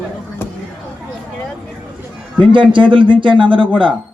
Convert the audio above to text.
దించండి, చేతులు దించండి అందరూ కూడా.